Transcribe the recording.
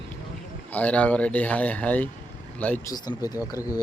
Hi Raghava Reddy, hi hi. Live చూస్తున్న ప్రతి ఒక్కరికి.